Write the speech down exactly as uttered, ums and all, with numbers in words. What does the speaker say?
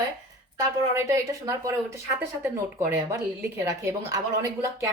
তারপর ওরা এটা এটা শোনার পরে ওটা সাথে সাথে নোট করে, আবার লিখে রাখে এবং আবার অনেকগুলা।